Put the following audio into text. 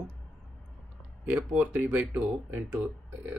A power 3 by 2 into.